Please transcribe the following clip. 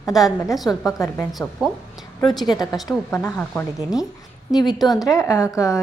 ಅದಾದಮೇಲೆ ಸ್ವಲ್ಪ ಕರ್ಬೇವಿನ ಸೊಪ್ಪು, ರುಚಿಗೆ ತಕ್ಕಷ್ಟು ಉಪ್ಪನ್ನು ಹಾಕ್ಕೊಂಡಿದ್ದೀನಿ. ನೀವಿತ್ತು ಅಂದರೆ.